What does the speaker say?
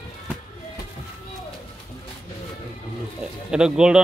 এটা গোল্ডেন।